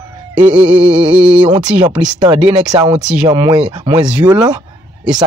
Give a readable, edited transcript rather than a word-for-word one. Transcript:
on ti jan plis tande, nèg sa yo on ti jan mwens vyolan. E sa.